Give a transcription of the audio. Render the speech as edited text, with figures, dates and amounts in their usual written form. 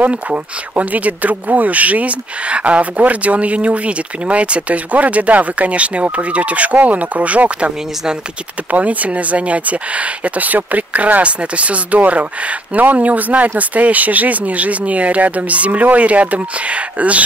Он видит другую жизнь, а в городе он ее не увидит, понимаете? То есть в городе, да, вы, конечно, его поведете в школу, на кружок, там, я не знаю, на какие-то дополнительные занятия. Это все прекрасно, это все здорово. Но он не узнает настоящей жизни, жизни рядом с землей, рядом с